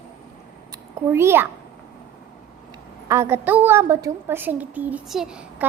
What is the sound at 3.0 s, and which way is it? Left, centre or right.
A woman's voice, centre.